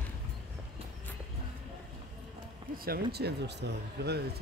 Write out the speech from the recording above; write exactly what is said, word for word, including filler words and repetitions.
Qui siamo in centro storico, eh.